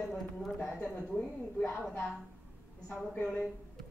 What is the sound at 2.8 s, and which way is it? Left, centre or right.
Speech, left.